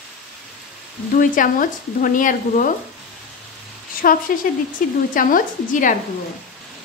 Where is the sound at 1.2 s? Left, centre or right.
Left.